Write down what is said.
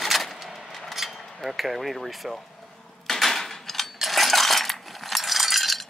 Okay, we need a refill.